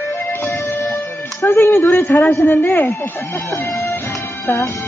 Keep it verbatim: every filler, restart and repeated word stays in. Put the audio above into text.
선생님이 노래 잘하시는데. 자.